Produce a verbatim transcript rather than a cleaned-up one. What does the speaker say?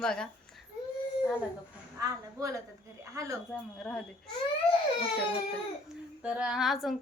बघा, आला का फोन? आला, बोलतात घरी. हॅलो. जा मग, राहू दे, उशीर होतोय. तर अजून.